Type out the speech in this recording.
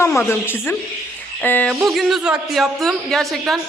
Kullanmadığım çizim. Bu gündüz vakti yaptığım gerçekten.